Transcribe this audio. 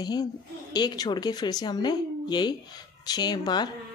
एक छोड़ के फिर से हमने यही 6 बार।